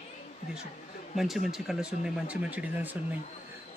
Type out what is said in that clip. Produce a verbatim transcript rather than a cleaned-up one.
ఇది చూడు, మంచి మంచి కలర్స్ ఉన్నాయి, మంచి మంచి డిజైన్స్ ఉన్నాయి.